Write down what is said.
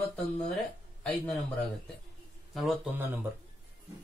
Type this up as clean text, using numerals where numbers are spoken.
41 ಅಂದ್ರೆ 5ನೇ ನಂಬರ್ ಆಗುತ್ತೆ, 41 ನಂಬರ್.